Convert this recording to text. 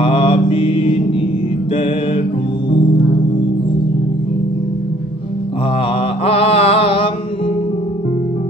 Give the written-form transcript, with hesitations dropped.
比尼德鲁啊。